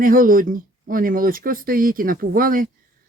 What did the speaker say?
Не голодні. Вон і молочко стоїть, і напували.